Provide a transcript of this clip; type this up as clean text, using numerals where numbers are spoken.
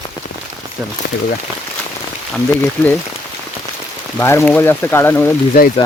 चला, हे बघा, आंबे घेतले. बाहेर मोबाईल जास्त काढा नको, भिजायचा.